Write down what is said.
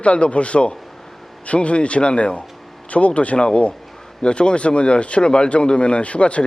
달도 벌써 중순이 지났네요. 초복도 지나고 이제 조금 있으면 이제 7월 말 정도면은 휴가철이.